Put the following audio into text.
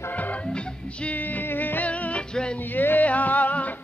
Children, yeah.